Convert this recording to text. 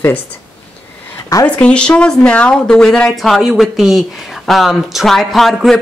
Fist. Iris, can you show us now the way that I taught you with the tripod grip?